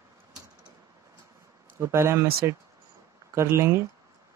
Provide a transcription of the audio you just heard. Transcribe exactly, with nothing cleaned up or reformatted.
तो पहले हम इसे कर लेंगे।